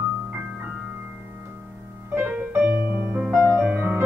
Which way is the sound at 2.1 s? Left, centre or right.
Right.